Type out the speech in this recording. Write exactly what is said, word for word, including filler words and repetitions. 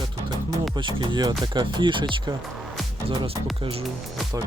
Тут кнопочки, є така фішечка. Зараз покажу. Отак.